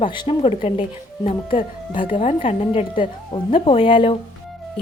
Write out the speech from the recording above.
ഭക്ഷണം കൊടുക്കണ്ടേ? നമുക്ക് ഭഗവാൻ കണ്ണന്റെ അടുത്ത് ഒന്ന് പോയാലോ?